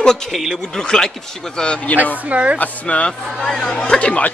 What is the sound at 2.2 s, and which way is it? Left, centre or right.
Speech, right.